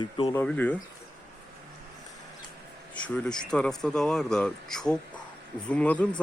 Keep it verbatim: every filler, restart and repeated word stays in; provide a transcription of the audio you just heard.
Zevkli olabiliyor. Şöyle şu tarafta da var da çok uzunladığım